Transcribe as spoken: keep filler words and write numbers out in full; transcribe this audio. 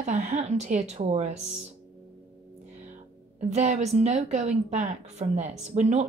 Happened here, Taurus, there is no going back from this. We're not